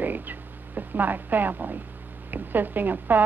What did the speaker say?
Street with my family, consisting of